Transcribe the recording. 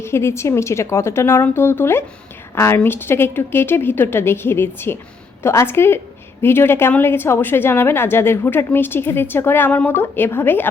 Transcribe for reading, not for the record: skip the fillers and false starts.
দেখিয়ে দিচ্ছি মিষ্টিটা কতটা নরম তুলতুলে, আর মিষ্টিটাকে একটু কেটে ভিতরটা দেখিয়ে দিচ্ছি। তো আজকের ভিডিওটা কেমন লেগেছে অবশ্যই জানাবেন। আর যাদের হুটহাট মিষ্টি খেতে ইচ্ছা করে আমার মতো এভাবেই।